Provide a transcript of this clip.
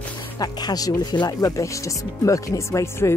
That casual, if you like, rubbish just working its way through.